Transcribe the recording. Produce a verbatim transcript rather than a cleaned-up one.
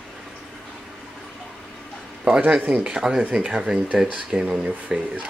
But I don't think I don't think having dead skin on your feet is